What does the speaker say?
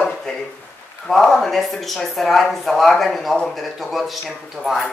Roditelji, hvala na nesebičnoj saradnji i zalaganju na ovom devetogodišnjem putovanju.